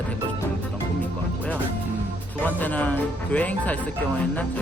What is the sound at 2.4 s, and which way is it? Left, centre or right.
Speech, left.